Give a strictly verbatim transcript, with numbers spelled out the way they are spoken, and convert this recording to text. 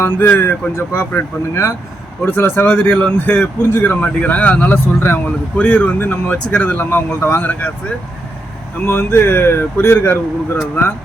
வந்து கொஞ்சம் கோஆப்ரேட் பண்ணுங்கள். ஒரு சில சகோதரிகள் வந்து புரிஞ்சுக்கிற மாட்டேங்கிறாங்க. அதனால சொல்கிறேன் உங்களுக்கு. கொரியர் வந்து நம்ம வச்சுக்கிறது இல்லாமல் உங்கள்கிட்ட வாங்குற காசு நம்ம வந்து கொரியர்காருக்கு கொடுக்குறது தான்.